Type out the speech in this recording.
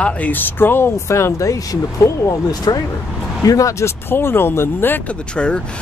A strong foundation to pull on this trailer. You're not just pulling on the neck of the trailer.